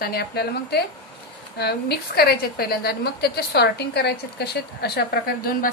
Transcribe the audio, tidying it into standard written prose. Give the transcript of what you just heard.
आणि आपल्याला मग ते मिक्स करायचे आहेत पहिल्यांदा आणि मग त्याचे सॉर्टिंग करायचे आहेत कसे. अशा प्रकारे दोन.